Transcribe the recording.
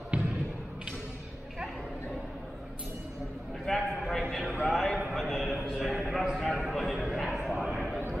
The fact from right did arrive, but the thrust caterpillar didn't pass by.